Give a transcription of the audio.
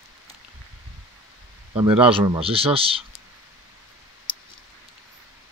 Θα μοιράζομαι μαζί σας.